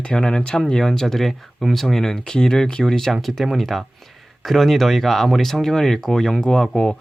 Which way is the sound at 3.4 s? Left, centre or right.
Centre.